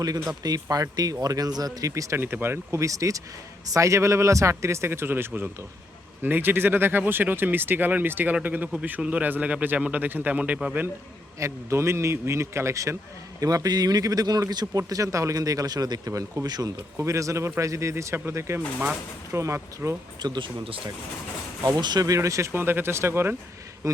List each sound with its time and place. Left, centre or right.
0.0 s speech: right
1.9 s speech: right
2.2 s speech: right
2.8 s speech: right; by 10.8 s centre
11.3 s speech: right
13.4 s speech: right
14.8 s speech: right
16.5 s speech: right
17.0 s speech: right
20.2 s speech: right
21.8 s speech: right
22.0 s speech: right
23.8 s speech: right